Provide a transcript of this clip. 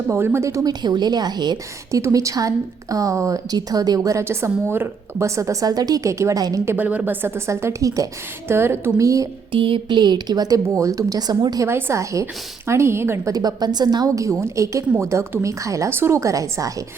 बाउलमध्ये तुम्ही ठेवलेले आहेत ती तुम्ही छान जिथं देवघराच्या समोर बसत असाल तर ठीक आहे किंवा डायनिंग टेबलवर बसत असाल तर ठीक आहे, तर तुम्ही ती प्लेट किंवा ते बोल तुमच्यासमोर ठेवायचं आहे आणि गणपती बाप्पांचं नाव घेऊन एक एक मोदक तुम्ही खायला सुरू करायचा आहे.